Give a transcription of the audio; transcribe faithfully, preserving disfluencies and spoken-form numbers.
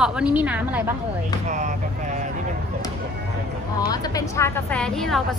วันนี้มีน้ำอะไรบ้างเอ่ย ชากาแฟที่เป็นผสมสมุนไพรครับ อ๋อ จะเป็นชากาแฟที่เราผ